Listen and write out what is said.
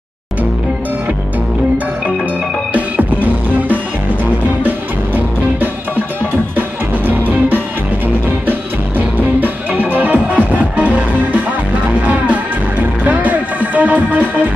Nice.